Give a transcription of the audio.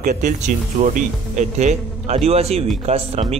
तालुक्यातील चिंचवडी येथे आदिवासी विकास श्रमिक.